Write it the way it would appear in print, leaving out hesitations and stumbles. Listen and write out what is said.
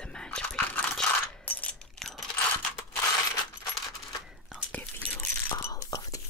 The match pretty much. I'll give you all of the